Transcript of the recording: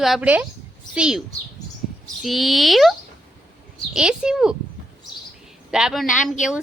આપણે શિવ, શિવ, એ શિવ. તો આપણું નામ કેવું?